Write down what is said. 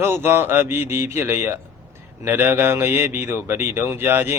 ထုတ်ဆောင်အပ်ပြီးသည်ဖြစ်လျက် နရကံ ငရဲပြည်သို့ ပတိတုံ ကြာခြင်